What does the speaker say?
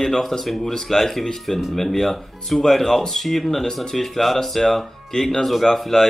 Jedoch, dass wir ein gutes Gleichgewicht finden. Wenn wir zu weit rausschieben, dann ist natürlich klar, dass der Gegner sogar vielleicht